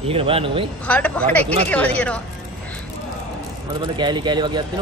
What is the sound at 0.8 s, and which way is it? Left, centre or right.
Speech, centre.